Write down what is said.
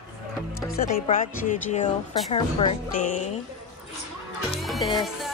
So they brought Gigio for her birthday. This.